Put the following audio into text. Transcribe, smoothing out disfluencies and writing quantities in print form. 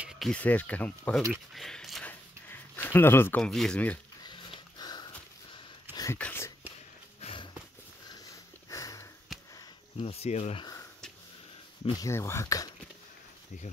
Aquí cerca, un pueblo. No los confíes, mira. Una sierra Mixe de Oaxaca.